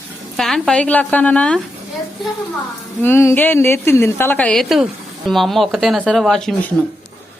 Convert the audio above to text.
Fan పైకి లాక్కానా? ఇంకేంది ఎత్తింది తలకాయ ఎత్తు. మా అమ్మ ఒక్కతైనా సరే వాషింగ్ మిషన్.